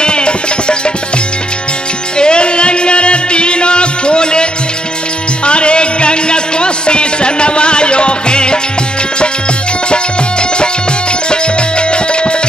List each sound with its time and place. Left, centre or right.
0.0 s music: left
2.1 s music: left
11.9 s music: left